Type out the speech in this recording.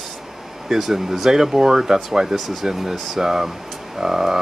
Is in the Zeta board. That's why this is in this.